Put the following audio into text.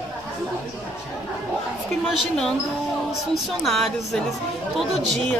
Fico imaginando os funcionários, eles todo dia.